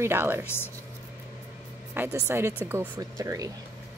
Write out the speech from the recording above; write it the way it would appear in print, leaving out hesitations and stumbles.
$3. I decided to go for 3.